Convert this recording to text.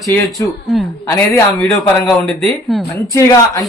చేయొచ్చు అనేది ఆ వీడియో పరంగా ఉండిద్ది మంచిగా.